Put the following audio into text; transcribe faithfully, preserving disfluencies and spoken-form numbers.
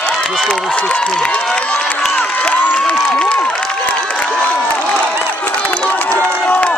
Just over sixteen.